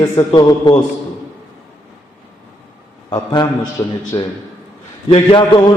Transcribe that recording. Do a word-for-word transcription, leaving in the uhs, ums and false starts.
Святого посту? А певно, що нічим. Як я.